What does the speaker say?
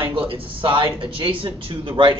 Angle, it's a side adjacent to the right